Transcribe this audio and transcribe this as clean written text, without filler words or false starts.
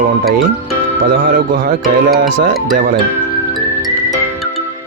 ఉంటాయి. 16వ గుహ కైలాస దేవాలయం.